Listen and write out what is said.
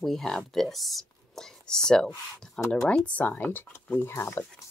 We have this. So on the right side, we have a